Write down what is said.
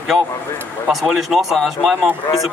Ja, was wollte ich noch sagen? Also ich mache immer ein bisschen.